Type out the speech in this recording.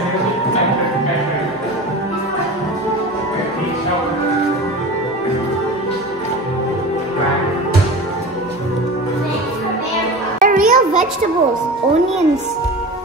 They're real vegetables, onions.